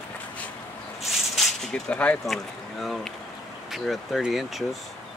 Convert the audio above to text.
To get the height on it, you know, we're at 30 inches.